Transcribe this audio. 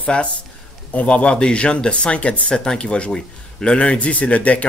Face. On va avoir des jeunes de 5 à 17 ans qui vont jouer. Le lundi, c'est le deck.